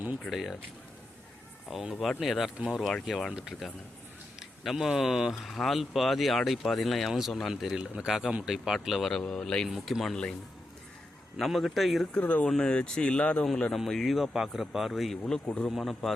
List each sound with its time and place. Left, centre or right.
0.3 s speech: centre
1.7 s speech: centre
4.4 s speech: centre
9.6 s speech: centre
11.3 s speech: centre
12.1 s speech: centre
13.7 s speech: centre
15.2 s speech: centre